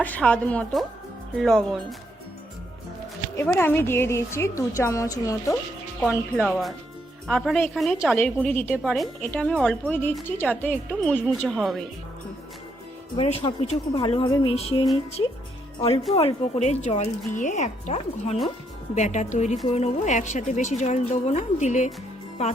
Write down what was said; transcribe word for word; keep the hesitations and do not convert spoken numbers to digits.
স্বাদ মতো লবণ। এবার আমি দিয়ে দিয়েছি দু চামচ মতো কর্নফ্লাওয়ার। আপনারা এখানে চালের গুঁড়ি দিতে পারেন, এটা আমি অল্পই দিচ্ছি যাতে একটু মুচমুচে হবে। এবারে সব কিছু খুব ভালোভাবে মিশিয়ে নিচ্ছি। অল্প অল্প করে জল দিয়ে একটা ঘন ব্যাটার তৈরি করে নেবো। একসাথে বেশি জল দেবো না, দিলে।